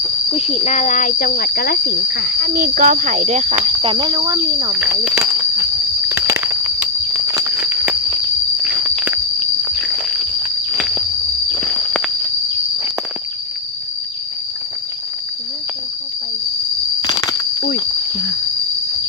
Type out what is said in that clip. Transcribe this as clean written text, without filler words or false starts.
กุฉินารายณ์จังหวัดกาฬสินธุ์ค่ะ มีกอไผ่ด้วยค่ะ แต่ไม่รู้ว่ามีหน่อไม้หรือเปล่าค่ะ ไม่เคยเข้าไป อุ้ย มา